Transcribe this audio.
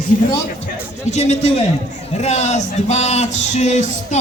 Zwrot. Idziemy tyłem. Raz, dwa, trzy, stop.